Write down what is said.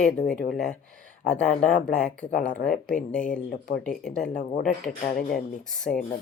ചെയ്ത് വരൂലേ, അതാണ് ആ ബ്ലാക്ക് കളറ്. പിന്നെ എല്ലുപൊടി, ഇതെല്ലാം കൂടെ ഇട്ടിട്ടാണ് ഞാൻ മിക്സ് ചെയ്യുന്നത്.